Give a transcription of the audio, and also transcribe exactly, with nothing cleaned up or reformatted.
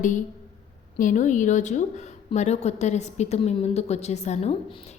నేను ఈరోజు మరో కొత్త రెసిపీతో మీ ముందుకు వచ్చేసాను.